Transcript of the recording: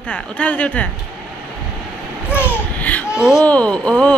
উঠা, উঠা যদি উঠা। অ'।